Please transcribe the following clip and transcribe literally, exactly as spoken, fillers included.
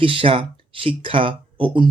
চিকিৎসা, শিক্ষা ও।